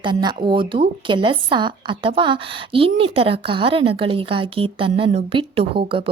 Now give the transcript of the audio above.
ತನ್ನ ಓದು, ಕೆಲಸ ಅಥವಾ ಇನ್ನಿತರ ಕಾರಣಗಳಿಗಾಗಿ ತನ್ನನ್ನು ಬಿಟ್ಟು ಹೋಗಬಹುದು.